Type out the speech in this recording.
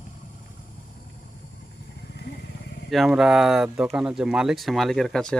যে আমরা দোকানের যে মালিক, সে মালিকের কাছে।